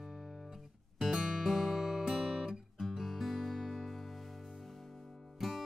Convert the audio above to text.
(no speech)